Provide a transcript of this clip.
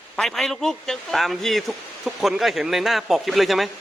ไปไปลูกๆตามที่ทุกคนก็เห็นในหน้าปกคลิปเลยใช่ไหม